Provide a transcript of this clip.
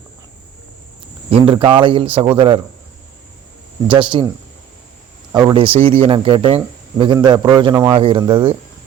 இன்று காலையில் சகோதரர் ஜஸ்டின் அவருடைய செய்தியை நான் கேட்டேன். மிகுந்த பிரயோஜனமாக இருந்தது.